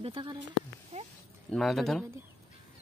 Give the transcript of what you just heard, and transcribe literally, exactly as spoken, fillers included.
মাছটা ধরো।